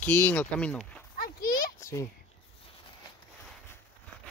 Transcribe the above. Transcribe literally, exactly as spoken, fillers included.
Aquí en el camino. ¿Aquí? Sí.